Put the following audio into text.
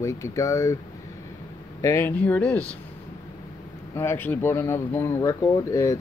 Week ago, and here it is. I actually bought another vinyl record.